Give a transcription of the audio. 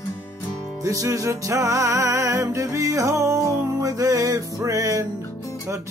This is a time to be home with a friend. A